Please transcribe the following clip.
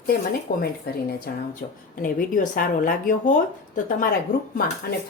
તે મને કોમેન્ટ કરીને જણાવજો. અને વિડીયો સારો લાગ્યો હોય તો તમારા ગ્રુપમાં અને